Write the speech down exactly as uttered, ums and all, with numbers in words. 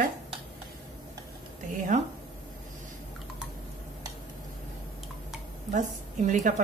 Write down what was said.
तो ये हम बस इमली का।